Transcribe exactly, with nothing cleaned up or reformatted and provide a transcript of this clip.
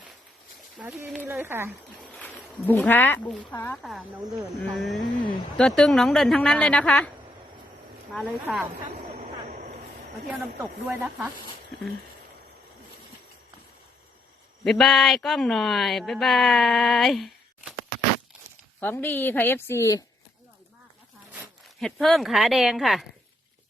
มาที่นี่เลยค่ะ บุงคะ บุงค้าค่ะ น้องเดิน อื ค่ะ มตัวตึงน้องเดินทั้งนั้นเลยนะคะ มาเลยค่ะ มาเที่ยวน้ำตกด้วยนะคะ บ๊ายบายกล้องหน่อยบ๊ายบาย ของดีค่ะ FC เห็ดเพิ่งขาแดงค่ะ